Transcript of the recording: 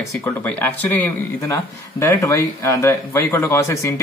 X equal to pi. Actually ನೀವು ಇದನ್ನ direct Y ಅಂದ್ರೆ y equal to cos x.